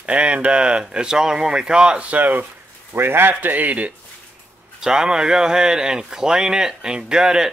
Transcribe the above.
And it's the only one we caught, so we have to eat it. So I'm going to go ahead and clean it and gut it.